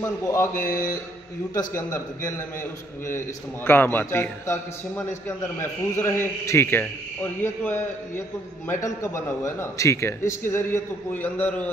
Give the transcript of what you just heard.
Semen को आगे uterus के अंदर धकेलने में उसके इस्तेमाल काम आती है, ताकि सीमन इसके अंदर महफूज रहे। ठीक है। और ये तो है, ये तो मेटल का बना हुआ है ना। ठीक है। इसके जरिए तो कोई अंदर।